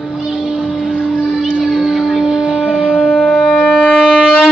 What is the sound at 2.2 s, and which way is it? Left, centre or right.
Shofar, right.